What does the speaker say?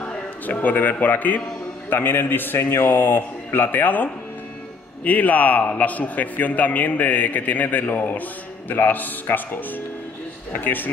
Se puede ver por aquí. También el diseño plateado y la sujeción también que tiene de los cascos. Aquí es